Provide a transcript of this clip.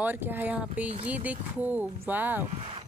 और क्या है यहाँ पे, ये देखो, वाह।